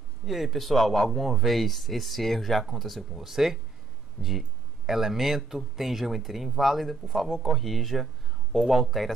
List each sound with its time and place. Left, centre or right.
0.2 s speech: centre